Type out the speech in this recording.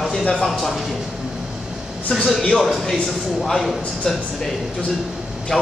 件再放宽一点，是不是也有人可以是负啊，有人是正之类的，就是条。